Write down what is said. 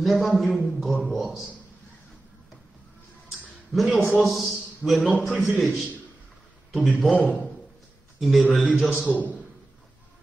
Never knew who God was. Many of us were not privileged to be born in a religious home.